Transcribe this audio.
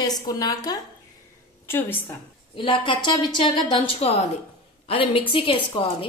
చేసుకున్నాక చూపిస్తాను. ఇలా కచ్చా బిచ్చాగా దంచుకోవాలి, అదే మిక్సీకి వేసుకోవాలి.